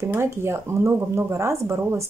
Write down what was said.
Понимаете, я много-много раз боролась.